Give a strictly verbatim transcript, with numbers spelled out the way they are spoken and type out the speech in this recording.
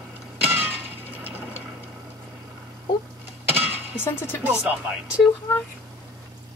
Oh, the sensitivity's Well done, mate. Too high.